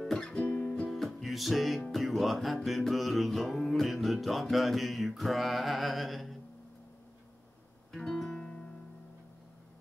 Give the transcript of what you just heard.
You say you are happy, but alone in the dark I hear you cry.